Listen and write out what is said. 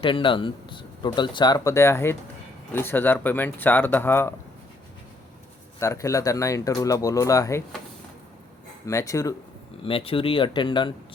Attendant, total चार पदे आहेत. 20,000 पेमेंट. 4/10 तारखेला त्यांना इंटरव्ह्यूला बोलवलं आहे. Mortuary attendant.